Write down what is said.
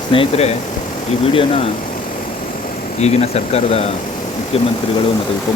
ಸ್ನೇಹಿತರೆ, ಈ ವಿಡಿಯೋನ ಈಗಿನ ಸರ್ಕಾರದ ಮುಖ್ಯಮಂತ್ರಿಗಳು ಮತ್ತು ಉಪ.